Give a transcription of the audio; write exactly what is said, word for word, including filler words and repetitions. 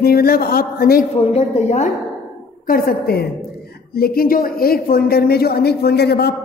मतलब आप अनेक फोल्डर तैयार कर सकते हैं, लेकिन जो एक फोल्डर में जो अनेक फोल्डर जब आप।